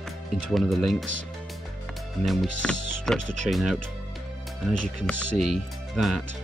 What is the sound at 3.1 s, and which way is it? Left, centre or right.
Speech, right.